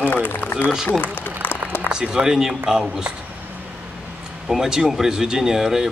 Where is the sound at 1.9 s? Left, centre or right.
Right.